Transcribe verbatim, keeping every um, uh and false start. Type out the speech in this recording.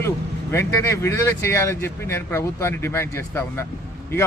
వెంటనే విడుదల చేయాలని చెప్పి నేను ప్రభుత్వాన్ని డిమాండ్ చేస్తా ఉన్నా. ఇక.